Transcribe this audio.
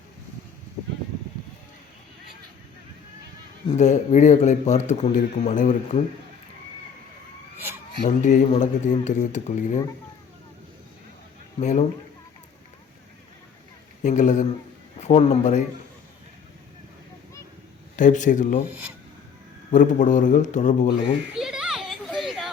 இந்த வீடியோக்களை பார்த்து கொண்டிருக்கும் அனைவருக்கும் நன்றியையும் வணக்கத்தையும் தெரிவித்துக் கொள்கிறேன். மேலும் எங்களது ஃபோன் நம்பரை டைப் செய்துள்ளோம். விருப்பப்படுபவர்கள் தொடர்பு கொள்ளவும்.